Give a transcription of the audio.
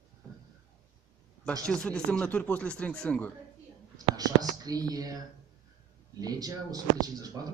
Dar 500 de semnături pot să le strâng singur. Așa scrie legea 154.